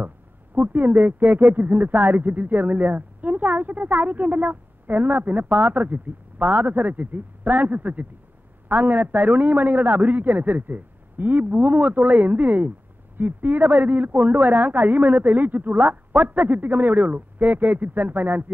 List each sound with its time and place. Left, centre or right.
0.6 s speech: right